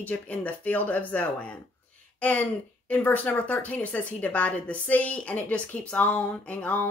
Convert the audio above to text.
Egypt in the field of Zoan. And in verse number 13, it says he divided the sea, and it just keeps on and on.